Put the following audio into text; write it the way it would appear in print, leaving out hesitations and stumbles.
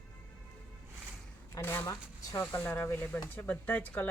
અને આમાં છ કલર અવેલેબલ છે. બધા જ કલર.